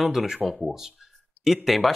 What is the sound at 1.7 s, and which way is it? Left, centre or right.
Speech, centre.